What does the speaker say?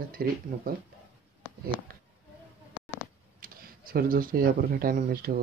3:1। Sorry दोस्तों, यहाँ पर घटाने में मिस्टेक हो।